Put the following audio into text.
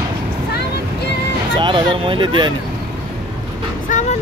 4000 मैले दिएँ नि।